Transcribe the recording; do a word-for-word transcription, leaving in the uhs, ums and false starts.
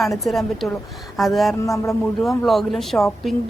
കാണിച്ചു തരാൻ പറ്റുള്ളൂ. അത് കാരണം നമ്മുടെ മുഴുവൻ വ്ളോഗിലും ഷോപ്പിംഗ്.